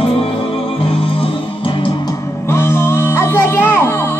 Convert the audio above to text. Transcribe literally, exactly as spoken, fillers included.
Uncle Dad.